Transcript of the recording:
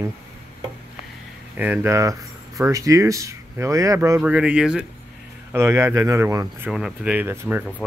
And first use, hell yeah, brother, we're gonna use it. Although I got another one showing up today that's American Flag.